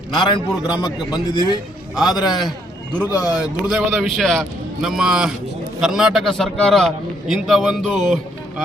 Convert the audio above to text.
ನಾರಾಯಣಪುರ ಗ್ರಾಮಕ್ಕೆ ಬಂದಿದ್ದೀವಿ. ಆದರೆ ದುರ್ದೈವದ ವಿಷಯ, ನಮ್ಮ ಕರ್ನಾಟಕ ಸರ್ಕಾರ ಇಂಥ ಒಂದು